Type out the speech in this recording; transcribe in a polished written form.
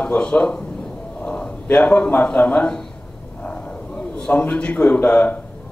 वर्ष व्यापक मात्रामा समृद्धिको एउटा।